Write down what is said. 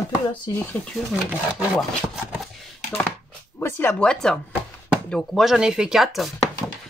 Un peu là, c'est l'écriture, mais bon, on va voir. Donc, voici la boîte. Donc, moi, j'en ai fait 4.